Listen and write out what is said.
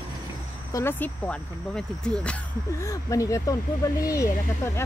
ต้นละ 10 ปอนด์พุ้น บ่แม่นถืกๆ บัดนี้ก็ต้นกูดเบอร์รี่ แล้วก็ต้นแอ